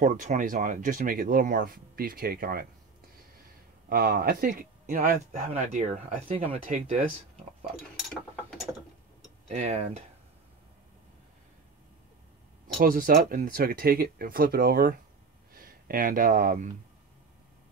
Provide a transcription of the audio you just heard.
Quarter 20s on it just to make it a little more beefcake on it. I think, you know, I have an idea. I think I'm going to take this, oh, fuck, and close this up, and so I could take it and flip it over and